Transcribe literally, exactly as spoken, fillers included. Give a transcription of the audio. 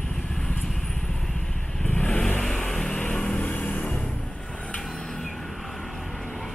(no speech)